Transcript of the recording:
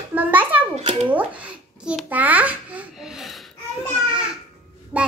Membaca buku, kita.